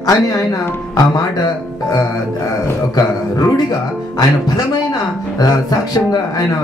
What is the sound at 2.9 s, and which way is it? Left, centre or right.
A man's voice, left.